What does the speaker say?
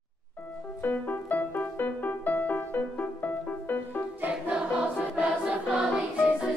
Deck the halls with boughs of holly, 'tis the